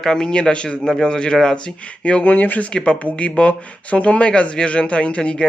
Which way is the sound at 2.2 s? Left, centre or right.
Left.